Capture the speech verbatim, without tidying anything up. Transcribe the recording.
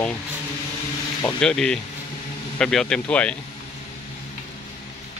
ออกเยอะดี แป๊บเดียวเต็มถ้วย